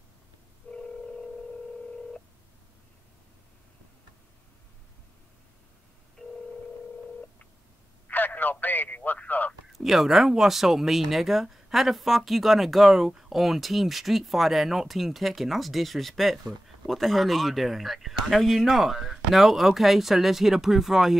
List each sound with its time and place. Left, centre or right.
0.7 s telephone dialing: centre
6.2 s telephone: centre
8.1 s telephone: left
9.7 s speech: centre